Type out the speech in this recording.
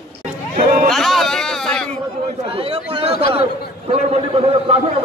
দাদা, আপনি একটু সাইড।